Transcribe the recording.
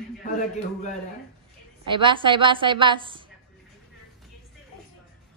Para que jugara. Ahí vas, ahí vas, ahí vas.